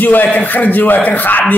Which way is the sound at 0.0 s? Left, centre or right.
Left.